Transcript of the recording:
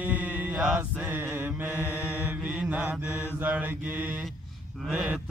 یاسے مې وینه د زړګي.